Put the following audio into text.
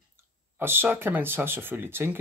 Og så kan man så selvfølgelig tænke,